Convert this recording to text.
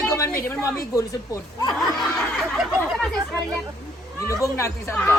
Amigo man mi, di man mo amigo, lisod pod. Gilubong natin sa adlaw.